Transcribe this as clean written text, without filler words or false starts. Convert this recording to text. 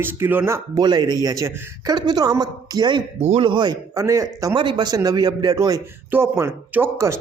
20 કિલોના બોલાઈ રહ્યા છે. ખેડૂત મિત્રો, આમાં ક્યાંય ભૂલ હોય અને તમારી પાસે નવી અપડેટ હોય તો પણ ચોક્કસ.